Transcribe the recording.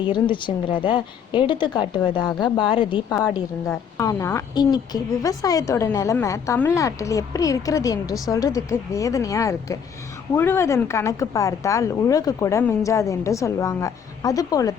இருந்துச்சுங்கிறத எடுத்து காட்டுவதாக பாரதி பாடியிருந்தார். ஆனால் இன்னைக்கு விவசாயத்தோட நிலைமை தமிழ்நாட்டில் எப்படி இருக்கிறது என்று சொல்கிறதுக்கு வேதனையாக இருக்குது. உழுவதன் கணக்கு பார்த்தால் உழகு கூட மிஞ்சாது என்று சொல்லுவாங்க. அதுபோல.